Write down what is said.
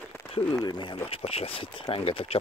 Hű, milyen locspocs lesz itt. Rengeteg.